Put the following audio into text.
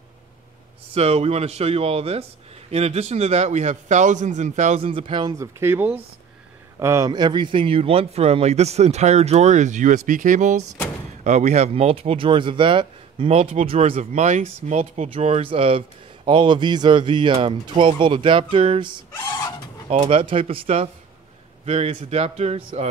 So we want to show you all of this. In addition to that, we have thousands and thousands of pounds of cables. Everything you'd want from, like, this entire drawer is USB cables. We have multiple drawers of that, multiple drawers of mice, multiple drawers of all of these are the 12-volt adapters, all that type of stuff, various adapters.